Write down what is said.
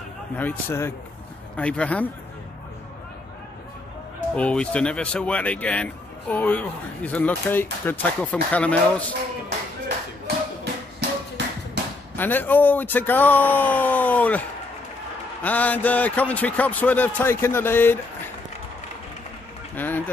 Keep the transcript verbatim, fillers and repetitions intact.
Now it's uh, Abraham. Oh, he's done ever so well again. Oh, he's unlucky. Good tackle from Callum Mills. And it, oh, it's a goal! And uh, Coventry Copsewood have taken the lead. And.